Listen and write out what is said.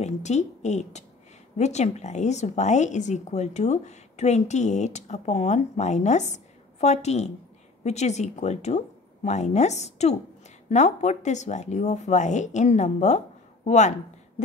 28, which implies y is equal to 28 upon minus 14, which is equal to minus 2. Now put this value of y in number 1.